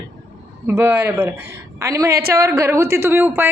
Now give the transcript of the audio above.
बरं बरं. आणि मग ह्याच्यावर घरगुती तुम्ही उपाय?